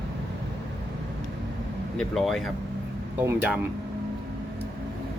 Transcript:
เรียบร้อยครับ ต้มยำ